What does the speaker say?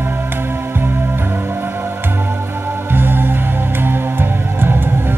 (no speech)